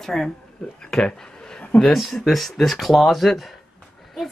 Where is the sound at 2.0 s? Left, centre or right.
Centre.